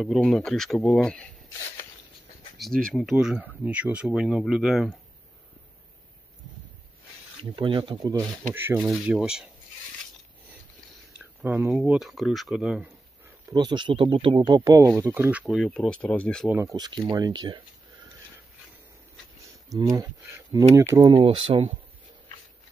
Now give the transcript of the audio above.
Огромная крышка была. Здесь мы тоже ничего особо не наблюдаем. Непонятно, куда вообще она делась. А, ну вот крышка, да. Просто что-то будто бы попало в эту крышку, ее просто разнесло на куски маленькие. Но не тронуло сам.